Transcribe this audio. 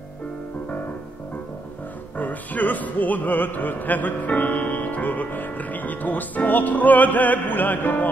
Un vieux faune de terre cuite rit au centre des boulingrins.